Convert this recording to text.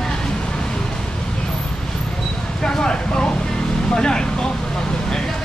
加过来200块，200啥？200。